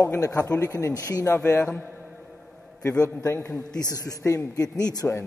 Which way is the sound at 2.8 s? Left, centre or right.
Left.